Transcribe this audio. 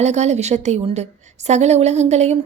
ஆலகால விஷத்தை உண்டு சகல உலகங்களையும்.